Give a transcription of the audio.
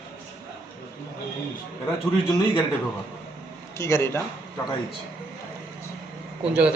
এরা চুরির জন্যই গাড়িটা ব্যবহার করে। কি গাড়ি এটা? Tata H. কোন জায়গা?